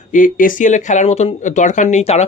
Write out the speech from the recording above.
ACL এ খেলার মতন দরকার নেই, তারা।